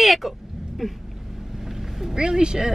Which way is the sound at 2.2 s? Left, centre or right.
Right.